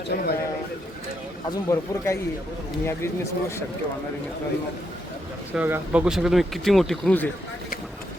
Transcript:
अजून भरपूर काही आहे आणि या बिझनेसमुळे शक्य होणार आहे मित्रांनो. हे बघा, बघू शकता तुम्ही किती मोठी क्रूज आहे.